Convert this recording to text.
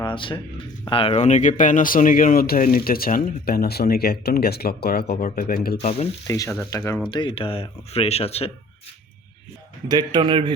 আছে। আর অনেকে প্যানাসোনিকের মধ্যে নিতে চান, Panasonic 1 ton gas lock করা copper pipe angle পাবেন 23,000 টাকার মধ্যে। এটা ফ্রেশ আছে। 1.5 টনের।